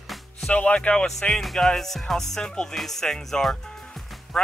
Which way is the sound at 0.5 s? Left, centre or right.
Left.